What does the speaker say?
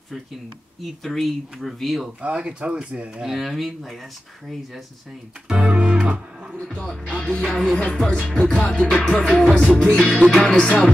Freaking E3 reveal. Oh, I can totally see it. Yeah. You know what I mean? Like, that's crazy. That's insane. Who would've thought I'd be out here head first, concocted the perfect recipe. The Ghana's help.